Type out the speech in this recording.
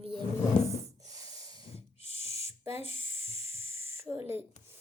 Seviyemiz. Ben şöyle.